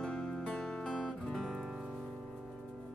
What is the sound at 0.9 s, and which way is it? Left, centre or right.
Music, centre.